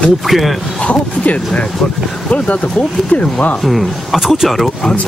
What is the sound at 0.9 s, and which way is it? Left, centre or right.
Speech, left.